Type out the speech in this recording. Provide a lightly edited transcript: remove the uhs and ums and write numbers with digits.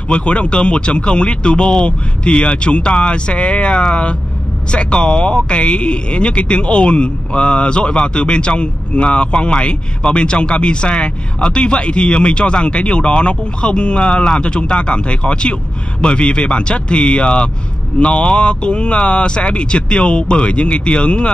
Với khối động cơ 1.0 lít turbo thì chúng ta sẽ có những cái tiếng ồn dội vào từ bên trong khoang máy vào bên trong cabin xe. Tuy vậy thì mình cho rằng cái điều đó nó cũng không làm cho chúng ta cảm thấy khó chịu, bởi vì về bản chất thì nó cũng sẽ bị triệt tiêu bởi những cái tiếng.